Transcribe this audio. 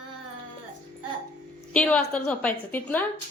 3 वाजता झोपायचं तिथनं.